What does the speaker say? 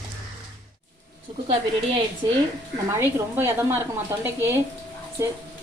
சுக்கு copy ready ஆயிடுச்சு. இந்த மழைக்கு ரொம்ப இதமாக இருக்குமா தொண்டைக்கு. சரி.